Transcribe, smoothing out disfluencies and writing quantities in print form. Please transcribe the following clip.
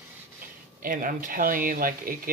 And I'm telling you, like, it